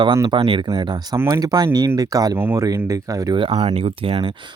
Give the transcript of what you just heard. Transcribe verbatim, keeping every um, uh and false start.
വന്ന് പണിയെടുക്കണ കേട്ടാ. സംഭവം എനിക്ക് പനിയുണ്ട്, കാലുമ മുറിയുണ്ട്, ഒരു ആണി കുത്തിയാണ്.